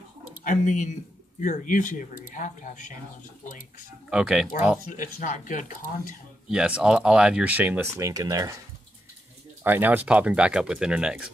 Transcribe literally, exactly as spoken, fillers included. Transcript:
I mean, you're a YouTuber, you have to have shameless links. Okay. Or else it's not good content. Yes, I'll, I'll add your shameless link in there. All right, now it's popping back up with Internet.